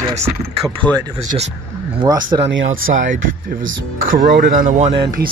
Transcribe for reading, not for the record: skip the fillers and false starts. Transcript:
Just kaput. It was just rusted on the outside. It was corroded on the one end.